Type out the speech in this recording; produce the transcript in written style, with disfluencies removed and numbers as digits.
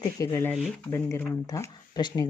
ಪತ್ರಿಕೆಗಳಲ್ಲಿ ಬಂದಿರುವಂತಹ ಪ್ರಶ್ನೆಗಳು.